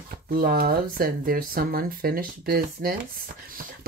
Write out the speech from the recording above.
loves, and there's some unfinished business.